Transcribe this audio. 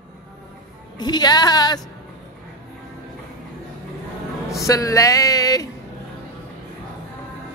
Yes. Slay.